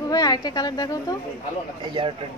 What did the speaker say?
ভাই আরেকটা কালার দেখাও তো। এই যে আরেকটা।